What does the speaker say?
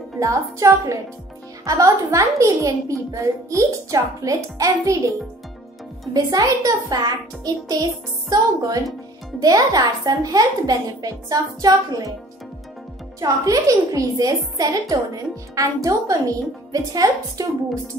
Love chocolate. About 1 billion people eat chocolate every day. Beside the fact it tastes so good, there are some health benefits of chocolate. Chocolate increases serotonin and dopamine, which helps to boost